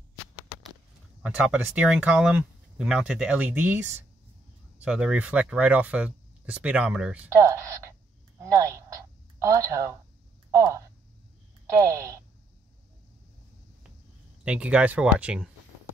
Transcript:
On top of the steering column, we mounted the LEDs so they reflect right off of the speedometers. Dusk, night, auto, off, day. Thank you guys for watching.